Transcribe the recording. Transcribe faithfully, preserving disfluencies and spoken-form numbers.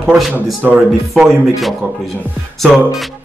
Portion of the story before you make your conclusion. So.